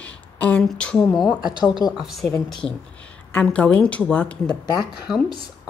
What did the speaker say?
and 2 more, a total of 17. I'm going to work in the back humps.